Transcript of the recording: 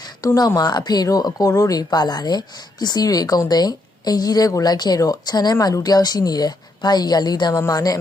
သူ့နောက်မှာအဖေတို့အကိုတို့တွေပါလာတယ်။ပစ္စည်းတွေအကုန်သိမ်းအိမ်ကြီးထဲကိုလိုက်ခဲ့တော့ခြံထဲမှာလူတယောက်ရှိနေတယ်။ဘကြီးကလေတံမမာနဲ့။